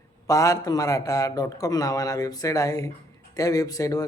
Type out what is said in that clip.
parthmaratha.com नावाना website आहे. त्या वेबसाईटवर.